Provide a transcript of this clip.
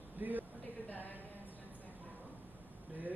But ఇక్కడ diarrhoea incidents ఏం లేవు.